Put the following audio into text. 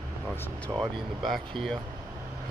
Nice and tidy in the back here.